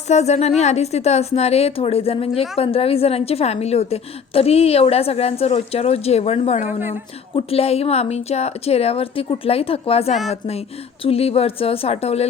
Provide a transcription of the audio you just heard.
6 जणांनी आधीच तिथं असणारे थोडे जण, म्हणजे एक 15-20 जणांची फॅमिली होते, तरी एवढ्या सगळ्यांचं रोजच्या रोज जेवण बनवणं, कुठल्याही मामीच्या चेहऱ्यावरती कुठलाही थकवा जाणवत नाही. चुलीवरचं साठवलेलं.